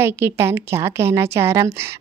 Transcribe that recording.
है कि टैन क्या कहना चाह रहा।